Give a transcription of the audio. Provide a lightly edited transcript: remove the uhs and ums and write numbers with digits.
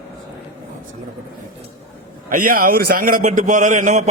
ஐயா அவரு சங்கடப்பட்டு போறாரு, என்னமோ.